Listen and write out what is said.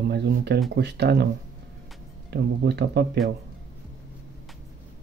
Mas eu não quero encostar não. Então eu vou botar o papel.